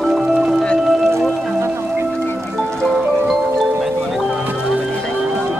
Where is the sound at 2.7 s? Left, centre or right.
Centre.